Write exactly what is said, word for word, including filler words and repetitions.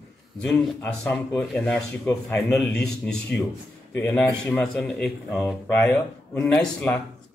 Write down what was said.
जुन आसामको एनआरसीको final list निस्कियो, त्यो एनआरसीमा चाहिँ एक प्राय उन्नाइस लाख।